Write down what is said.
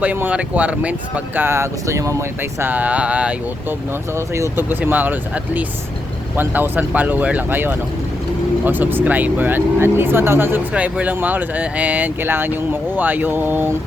Ba yung mga requirements pagka gusto nyo ma-monetize sa YouTube, no? So sa YouTube kasi, mga kalods, at least 1,000 follower lang kayo, no? O subscriber. At least 1,000 subscriber lang, mga kalods, and kailangan yung makuha yung